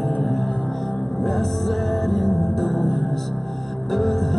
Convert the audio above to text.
Rest that endures. Earth.